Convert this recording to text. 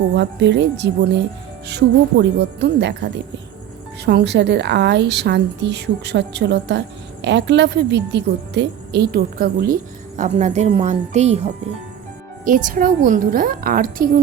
প্রভাব বেড়ে জীবনে শুভ পরিবর্তন দেখা দেবে। সংসারের আয়, শান্তি, সুখ, সচ্ছলতা এক লাফে বৃদ্ধি করতে এই টোটকাগুলি আপনাদের মানতেই হবে। এছাড়াও বন্ধুরা, আর্থিক